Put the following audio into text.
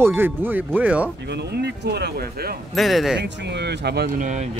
이게 뭐예요? 이거는 옴니쿠어라고 해서요. 네네네. 기생충을 잡아주는.